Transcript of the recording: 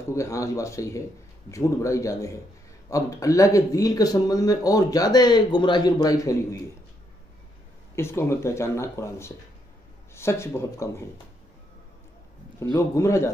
कि हाँ ये बात सही है, झूठ बुराई ज़्यादा है। अब अल्लाह के दीन के संबंध में और ज़्यादा गुमराही और बुराई फैली हुई है। इसको हमें पहचानना है कुरान से। सच बहुत कम है, तो लोग गुमराह ज़्यादा।